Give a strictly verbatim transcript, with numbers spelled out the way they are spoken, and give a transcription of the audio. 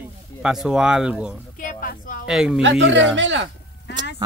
Pasó algo. ¿Qué pasó ahora? En mi vida.